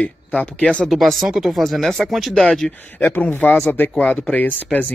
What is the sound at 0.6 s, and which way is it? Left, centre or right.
Speech, left.